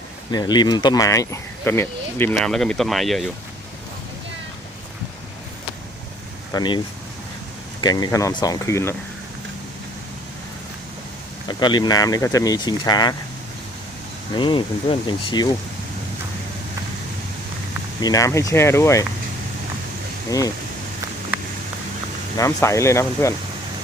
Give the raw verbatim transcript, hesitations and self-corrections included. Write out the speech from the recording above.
เนี่ยริมต้นไม้ต้นเนี่ยริมน้ำแล้วก็มีต้นไม้เยอะอยู่ ตอนนี้แก๊งนี้เขานอนสองคืนแล้ว แล้วก็ริมน้ำนี่ก็จะมีชิงช้า นี่เพื่อนๆชิงชิว มีน้ำให้แช่ด้วย นี่ น้ำใสเลยนะเพื่อนๆ